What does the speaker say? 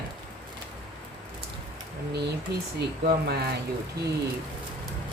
วันนี้พี่สิริก็มาอยู่ที่